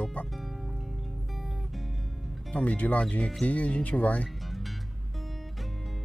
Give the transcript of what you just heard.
Opa. Vamos de ladinho aqui e a gente vai.